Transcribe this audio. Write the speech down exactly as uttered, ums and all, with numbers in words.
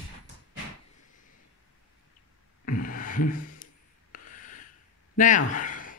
Mm-hmm. Now,